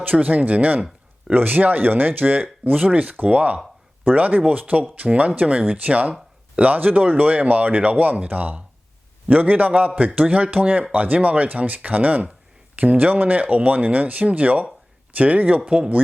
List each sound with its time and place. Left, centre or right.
0.0 s speech: right